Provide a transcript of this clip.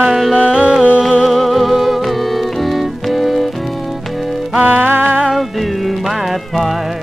Love. I'll do my part.